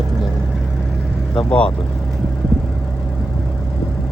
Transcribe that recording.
Там багато.